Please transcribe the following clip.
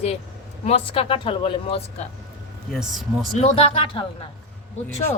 যে মচকা কাঁঠাল বলে, মচকা। ইয়েস, মস্কা। লোদা কাঁঠাল না, বুঝছো?